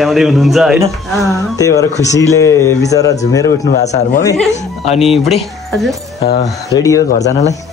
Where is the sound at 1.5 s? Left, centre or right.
Centre.